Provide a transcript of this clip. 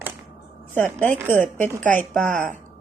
สัตว์ได้เกิดเป็นไก่ป่า